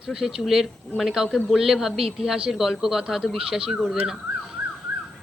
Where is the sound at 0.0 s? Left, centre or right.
Centre.